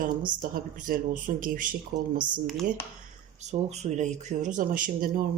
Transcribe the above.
Yağımız daha bir güzel olsun, gevşek olmasın diye soğuk suyla yıkıyoruz. Ama şimdi normal.